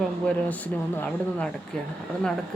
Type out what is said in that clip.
വരെ ബസ്സിന് വന്നു. അവിടെ നിന്ന് നടക്കുകയാണ്. അവിടെ നടക്കുക.